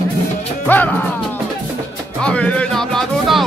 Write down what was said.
Voilà.